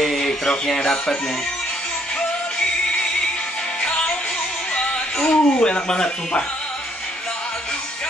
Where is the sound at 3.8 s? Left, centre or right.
Left.